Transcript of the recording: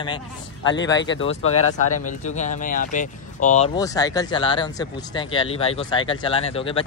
हमें अली भाई के दोस्त वगैरह सारे मिल चुके हैं हमें यहाँ पे, और वो साइकिल चला रहे हैं। उनसे पूछते हैं कि अली भाई को साइकिल चलाने दोगे?